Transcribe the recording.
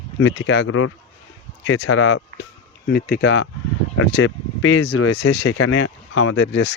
মৃত্তিকা আগ্রোর। এছাড়া মৃত্তিকার যে পেজ রয়েছে সেখানে আমাদের।